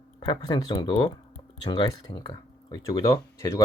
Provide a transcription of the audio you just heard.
8% 정도 증가했을 테니까 이쪽이 더 제조가.